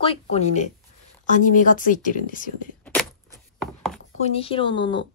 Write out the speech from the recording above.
個一個にね、アニメがついてるんですよね。ここにヒロノの。